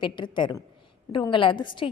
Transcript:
பெற்றுத்தரும். இன்று உங்கள் அதிர்ஷ்ட